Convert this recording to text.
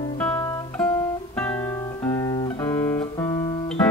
(no speech)